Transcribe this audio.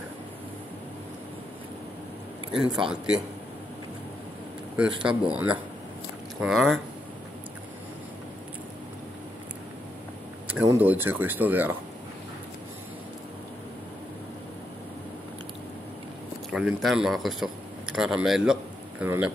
Infatti, questa è buona. È un dolce questo, vero? All'interno ha questo caramello che non è